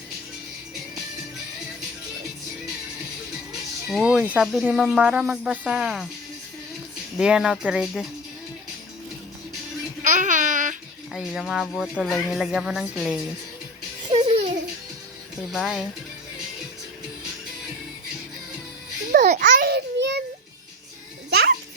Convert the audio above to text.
Uy, sabi ni Ma'am Mara magbasa. Di yan out read. Ay, lumabo tuloy. Nilagyan mo ng clay. Okay, bye. But ayun yan. That's